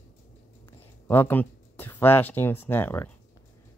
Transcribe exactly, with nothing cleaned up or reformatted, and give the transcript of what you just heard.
Welcome to Flash News Network.